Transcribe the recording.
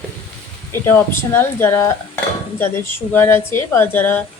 এটা অপশনাল, যাদের সুগার আছে বা যারা।